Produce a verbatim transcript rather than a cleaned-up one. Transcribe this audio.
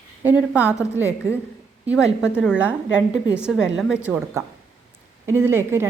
ഇനിയൊരു പാത്രത്തിലേക്ക് ഈ വലിപ്പത്തിലുള്ള രണ്ട് പീസ് വെല്ലം വെച്ച് കൊടുക്കാം. ഇനി ഇതിലേക്ക്.